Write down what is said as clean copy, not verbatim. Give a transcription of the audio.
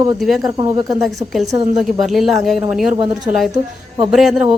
ದಿವ್ಯಾಂಗ ಕರ್ಕೊಂಡು ಹೋಗ್ಬೇಕಂದಾಗಿ ಸ್ವಲ್ಪ ಕೆಲಸದಂದಾಗಿ ಬರಲಿಲ್ಲ. ಹಂಗಾಗಿ ನಮ್ಮ ಮನೆಯವ್ರು ಬಂದ್ರು ಚಲೋ ಆಯಿತು. ಒಬ್ಬರೇ ಅಂದ್ರೆ.